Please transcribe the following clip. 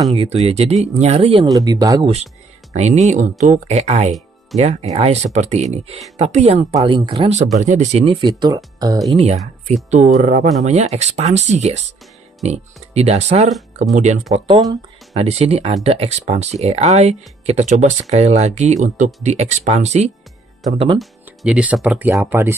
Gitu ya. Jadi nyari yang lebih bagus. Nah, ini untuk AI ya, AI seperti ini. Tapi yang paling keren sebenarnya di sini fitur ini ya, fitur apa namanya? Ekspansi, guys. Nih, di dasar kemudian potong. Nah, di sini ada ekspansi AI. Kita coba sekali lagi untuk diekspansi, teman-teman. Jadi seperti apa di